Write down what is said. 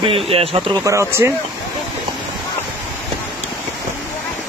সতর্ক করা হচ্ছে।